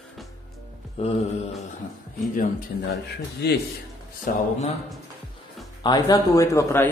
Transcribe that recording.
Идемте дальше. Здесь сауна. Айдат у этого проекта.